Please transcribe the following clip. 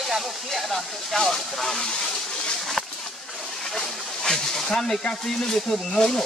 ខាងនៃកាស៊ីនេះវាធ្វើបង្ើយនោះ។